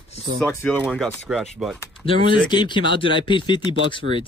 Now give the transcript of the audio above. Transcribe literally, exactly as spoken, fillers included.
So. Sucks the other one got scratched, but... Remember when this game came out, dude? I paid fifty bucks for it.